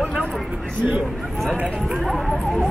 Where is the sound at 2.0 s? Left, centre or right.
Centre.